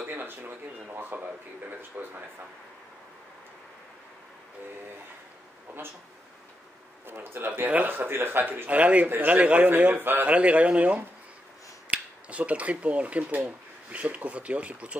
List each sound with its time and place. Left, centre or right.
0.0 s a sound: right
0.8 s a man's voice: right
7.1 s a man's voice: right
8.6 s speech: right